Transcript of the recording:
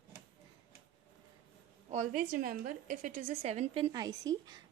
Always remember, if it is a 7-pin IC,